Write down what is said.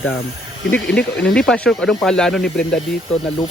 Hindi pa sure kung anong plano ni Brenda dito na lupa.